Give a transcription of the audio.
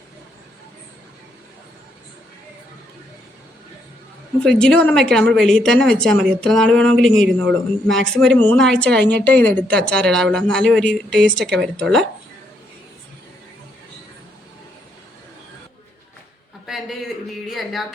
ഫ്രിഡ്ജിലും ഒന്നും വെക്കണം, നമ്മൾ വെളിയിൽ തന്നെ വെച്ചാൽ മതി. എത്ര നാൾ വേണമെങ്കിലും ഇങ്ങനെ ഇരുന്നോളും. മാക്സിമം ഒരു 3 ആഴ്ച കഴിഞ്ഞിട്ടേ ഇതെടുത്ത് അച്ചാറിടാവുള്ളൂ, എന്നാലേ ഒരു ടേസ്റ്റൊക്കെ വരത്തുള്ളൂ. അപ്പോൾ എന്റെ ഈ വീഡിയോ എല്ലാവർക്കും.